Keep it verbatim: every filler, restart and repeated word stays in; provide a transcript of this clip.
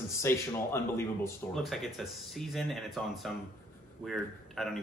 Sensational, unbelievable story. Looks like it's a season and it's on some weird, I don't even.